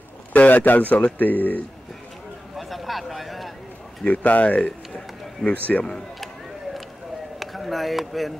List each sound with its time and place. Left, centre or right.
0.3 s speech: left
2.5 s a sound: centre
4.0 s speech: left
7.3 s speech: centre